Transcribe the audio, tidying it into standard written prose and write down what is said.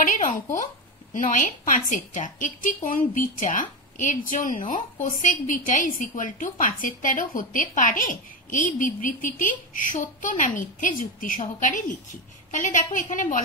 পরের অঙ্ক 9-এর 5-এরটা, একটি কোণ বিটা এর জন্য cosec beta is equal to 5/13 হতে পারে, এই বিবৃতিটি সত্য না মিথ্যে যুক্তি সহকারে লিখি। তাহলে দেখো এখানে বলা